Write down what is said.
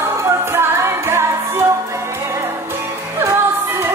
One more time, that's your man. Close to.